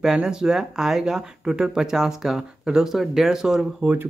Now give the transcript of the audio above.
Balance जो है आएगा टोटल 50 का। तो दोस्तों 150 हो चुका।